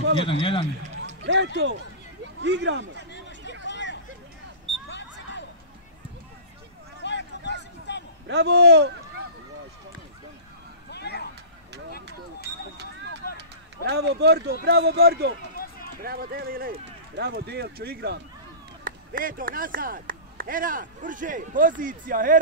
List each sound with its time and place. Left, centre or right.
0.2 s speech: left
1.0 s speech: right
3.1 s hubbub: left
3.6 s vehicle: left
4.8 s a sound: left
7.0 s a sound: left
8.3 s speech: right
10.9 s a sound: left
13.8 s speech: right
15.5 s run: left
16.0 s speech: right